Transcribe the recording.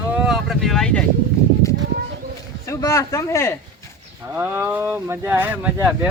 તો આપણે મેળ આવી જાય. શું બા, ચમ હે? હા, મજા હે, મજા. બે.